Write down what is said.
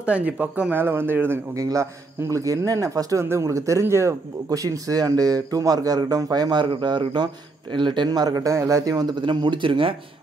25 பக்கம் மேலே வந்து எழுதுங்க, ஓகேங்களா? உங்களுக்கு என்னென்ன ஃபஸ்ட்டு வந்து உங்களுக்கு தெரிஞ்ச கொஷின்ஸு அண்டு 2 மார்க்காக இருக்கட்டும், 5 மார்க்காக இருக்கட்டும், இல்லை 10 மார்க் இருக்கட்டும், எல்லாத்தையும் வந்து பார்த்தீங்கன்னா முடிச்சிருங்க.